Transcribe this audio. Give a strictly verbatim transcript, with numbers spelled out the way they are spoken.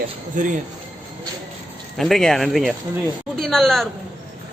சரிங்க. நன்றிங்க, நன்றிங்க. நன்றிங்க. குடி நல்லா இருக்கும்.